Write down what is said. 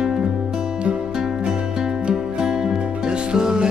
It's the